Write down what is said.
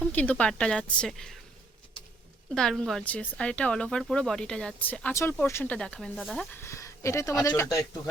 কিন্তু পাড়টা যাচ্ছে, দারুণ গর্জিয়াস। আর এটা অল ওভার পুরো বডিটা যাচ্ছে। আঁচল পোর্শনটা দেখাবেন দাদা। হ্যাঁ, এটা তোমাদের আঁচলটা একটুখানি।